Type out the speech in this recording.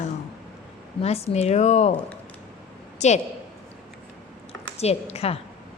มัสเมโร่7 7ค่ะ